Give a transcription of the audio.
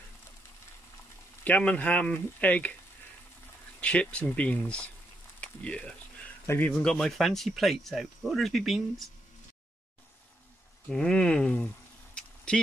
Gammon ham, egg, chips and beans. Yes. I've even got my fancy plates out. Oh, there's me beans. Mmm. Tea.